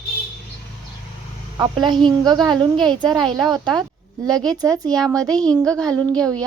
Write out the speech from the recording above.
आपला हिंग घालून घ्यायचा राहिला होता, लगेचच यामध्ये हिंग घालून घेऊया.